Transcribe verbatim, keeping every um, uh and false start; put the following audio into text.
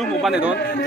Banei don.